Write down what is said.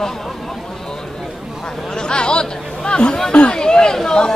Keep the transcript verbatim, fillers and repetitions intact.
Ah, otra. Vamos, no, nadie, perro.